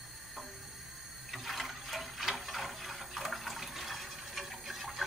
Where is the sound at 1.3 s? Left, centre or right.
Centre.